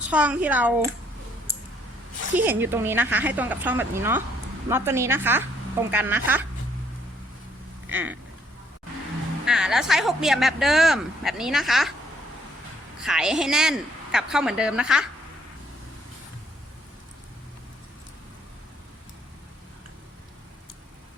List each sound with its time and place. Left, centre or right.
0.1 s speech: centre
2.3 s a woman's voice: centre
7.9 s speech: centre
9.5 s speech: centre
13.0 s speech: centre